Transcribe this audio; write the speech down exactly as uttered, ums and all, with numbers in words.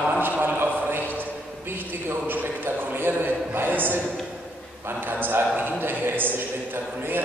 Manchmal auf recht wichtige und spektakuläre Weise. Man kann sagen, hinterher ist es spektakulär.